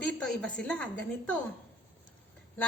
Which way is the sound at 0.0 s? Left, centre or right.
Centre.